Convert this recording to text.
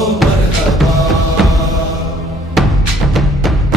मरहबा।